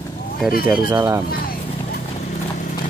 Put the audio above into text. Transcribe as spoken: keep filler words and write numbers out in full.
Dari Darussalam.